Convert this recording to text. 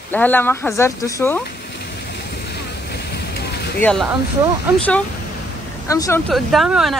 لهلا ما حزرتوا شو؟ يلا امشوا امشوا امشوا انتوا قدامي وأنا.